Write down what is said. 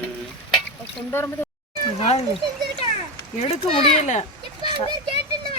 கொண்டு வரும்போது எடுக்க முடியல.